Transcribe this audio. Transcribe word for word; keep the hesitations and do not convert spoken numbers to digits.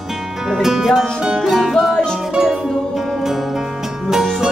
Riacho que vais correndo.